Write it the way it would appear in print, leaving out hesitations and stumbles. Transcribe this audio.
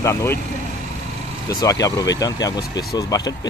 Da noite. O pessoal aqui aproveitando, tem algumas pessoas, bastante pessoas.